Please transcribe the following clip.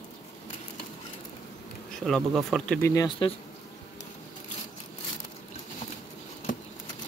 Și l-a băgat foarte bine astăzi.